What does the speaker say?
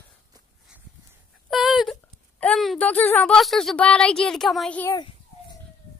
Dr. Zomboss, there's a bad idea to come out here.